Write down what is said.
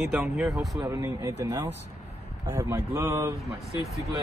Down here, hopefully I don't need anything else. I have my gloves, my safety glasses.